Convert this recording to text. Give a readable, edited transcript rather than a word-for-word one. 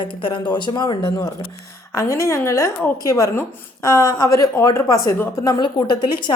തരാം, ദോശമാവുണ്ടെന്ന് പറഞ്ഞു. അങ്ങനെ ഞങ്ങൾ ഓക്കെ പറഞ്ഞു. അവർ ഓർഡർ പാസ് ചെയ്തു. അപ്പം നമ്മൾ കൂട്ടത്തിൽ.